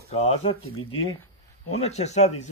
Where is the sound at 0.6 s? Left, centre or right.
Left.